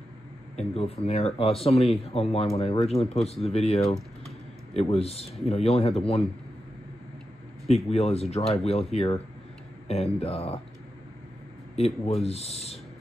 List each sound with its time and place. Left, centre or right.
0.6 s speech: left
7.6 s speech: left
11.7 s speech: left